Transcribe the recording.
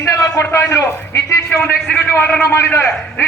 ಹಿಂದೆಲ್ಲ ಕೊಡ್ತಾ ಇದ್ರು. ಇತ್ತೀಚೆಗೆ ಒಂದು ಎಕ್ಸಿಕ್ಯೂಟಿವ್ ಆರ್ಡರ್ ಮಾಡಿದ್ದಾರೆ.